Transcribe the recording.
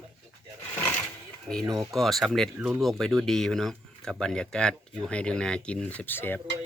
เมนูก็สำเร็จลุล่วงไปด้วยดีพี่น้อง กับบรรยากาศอยู่ไฮ่เถียงนากินแซ่บๆ